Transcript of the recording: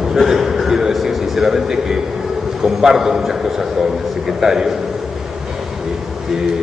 Yo les quiero decir sinceramente que comparto muchas cosas con el secretario.